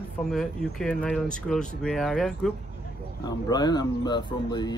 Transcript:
From the UK and Ireland Squirrels the Grey Area Group. I'm Brian, I'm from the